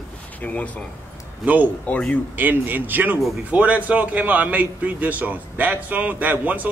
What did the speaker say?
In one song? No. Or you? In general, before that song came out, I made 3 diss songs. That song, that one song.